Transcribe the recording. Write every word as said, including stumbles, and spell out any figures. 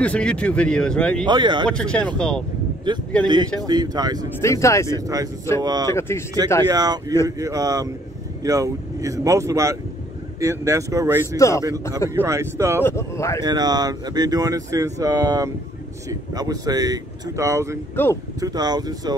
Do some YouTube videos, right? You, Oh yeah. What's your channel called? Just you got any channel? Steve, Steve Tyson. Steve Tyson. Steve Tyson. So uh, check, check out Steve Tyson. check me out. You, you, um, you know, it's mostly about NASCAR racing. Stuff. I've been, I've been, you're right, stuff. Life. And uh, I've been doing it since um, shit, I would say two thousand. Cool. two thousand. So.